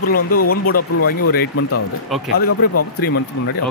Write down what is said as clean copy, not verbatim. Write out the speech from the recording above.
Approval வந்து one board approval வாங்கி ஒரு 8 மந்த் ஆகுது. அதுக்கப்புறம் இப்போ 3 மந்த்ஸ் முன்னாடி.